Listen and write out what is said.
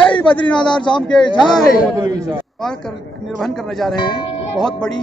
जय बद्रीनाथ धाम के जय। निर्वहन करने जा रहे हैं। बहुत बड़ी।